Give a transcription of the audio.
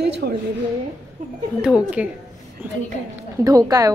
छोड़ दे रही है। धोखे धोखा है।